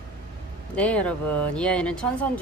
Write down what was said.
네, 여러분, 이 아이는 천선주.